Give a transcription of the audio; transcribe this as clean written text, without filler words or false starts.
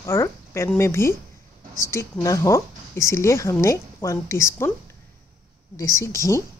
और पैन में भी स्टिक ना हो, इसीलिए हमने 1 टीस्पून देसी घी।